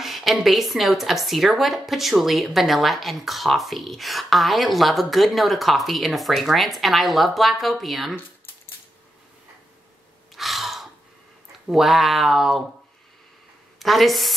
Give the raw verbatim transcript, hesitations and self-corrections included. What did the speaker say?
And base notes of cedarwood, patchouli, vanilla, and coffee. I love a good note of coffee in a fragrance, and I love black opium. Wow. That is